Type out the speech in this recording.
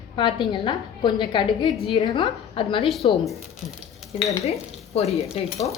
பார்த்தீங்கன்னா கொஞ்சம் கடுகு, ஜீரகம், அது மாதிரி சோம்பு. இது வந்து பொரியட்டும். இப்போது.